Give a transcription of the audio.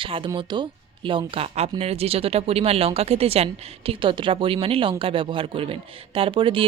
স্বাদ মতো লঙ্কা। আপনারা যে যতটা পরিমাণ লঙ্কা খেতে চান ঠিক ততটা পরিমাণে লঙ্কা ব্যবহার করবেন। তারপরে দিয়ে